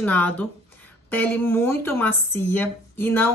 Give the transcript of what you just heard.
Pele muito macia e não